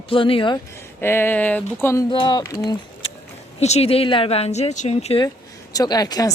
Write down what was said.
Toplanıyor. Bu konuda hiç iyi değiller bence. Çünkü çok erken.